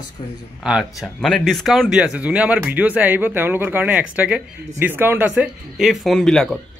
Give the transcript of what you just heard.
আচ্ছা, মানে ডিছকাউণ্ট দি আছে। যোনে আমাৰ ভিডিঅ' চাই আহিব, তেওঁলোকৰ কাৰণে এক্সট্ৰাকৈ ডিছকাউণ্ট আছে এই ফোনবিলাকত।